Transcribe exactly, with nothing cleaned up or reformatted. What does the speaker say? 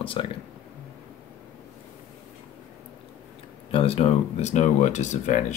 One second. No, there's no there's no uh, disadvantage.